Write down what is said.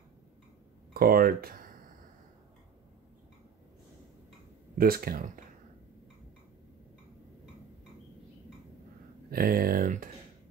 Card discount. And